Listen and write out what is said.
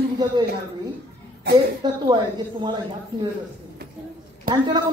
तुमच्या तो येणार नाही. ते तत्व आहे जे तुम्हाला ह्यात मिळत असते. अँटेना.